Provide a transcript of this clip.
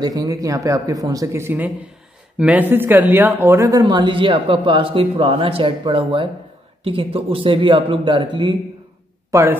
देखेंगे कि यहाँ पे आपके फ़ोन से किसी ने मैसेज कर लिया, और अगर मान लीजिए आपका पास कोई पुराना चैट पड़ा हुआ है, ठीक है, तो उससे भी आप लोग डायरेक्टली पढ़।